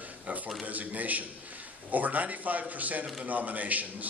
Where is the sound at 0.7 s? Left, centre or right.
Right.